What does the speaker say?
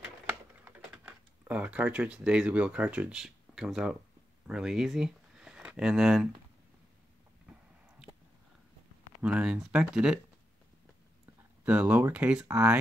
Cartridge, the Daisywheel cartridge comes out really easy. And then when I inspected it, the lowercase I